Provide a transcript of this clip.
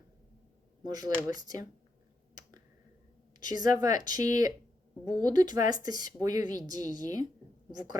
Можливості. Чи будуть вестись бойові дії в Україні?